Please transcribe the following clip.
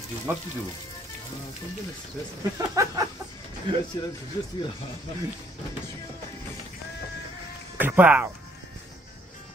50 དེ། 30 ནས་རེད། ཁྱེད་རང་60 སྲིད་ར། ཁྲིག་པའོ།